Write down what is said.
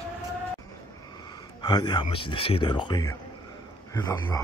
هذا مسجد السيدة رقية رضا الله.